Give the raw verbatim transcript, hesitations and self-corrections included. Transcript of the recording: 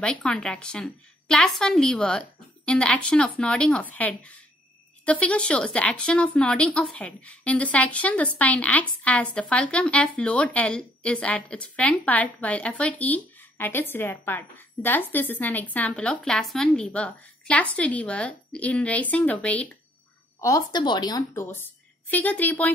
By contraction. Class one lever in the action of nodding of head. The figure shows the action of nodding of head. In this action, the spine acts as the fulcrum F, load L is at its front part while effort E at its rear part. Thus, this is an example of class one lever. Class two lever in raising the weight of the body on toes. Figure three point